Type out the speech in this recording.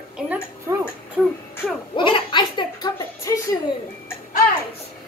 In the crew. We're gonna ice the competition. Ice.